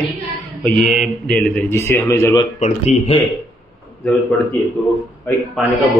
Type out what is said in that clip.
और ये ले लेते हैं जिससे हमें ज़रूरत पड़ती है तो। और एक पानी का।